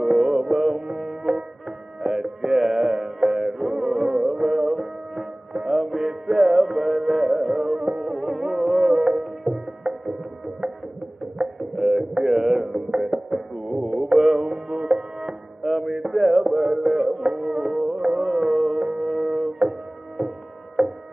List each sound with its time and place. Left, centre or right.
0.0 s music: centre
8.1 s music: centre
11.7 s music: centre
13.3 s music: centre
20.8 s a sound: centre